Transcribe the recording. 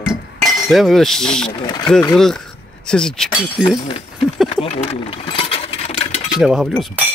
Değil mi böyle kırık sesi çıkıyor diye. Bak oldu. İçine bakabiliyorsun.